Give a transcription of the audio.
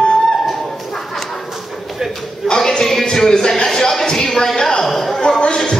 I'll get to you two in a second. Actually, I'll get to you right now. Where's your